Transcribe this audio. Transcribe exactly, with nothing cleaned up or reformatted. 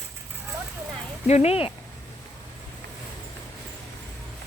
รถอยู่ไหน อยู่นี่